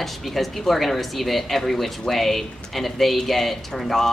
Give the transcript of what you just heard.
Because people are going to receive it every which way, and if they get turned off.